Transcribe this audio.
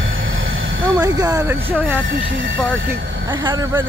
Oh my God, I'm so happy she's barking. I had her by the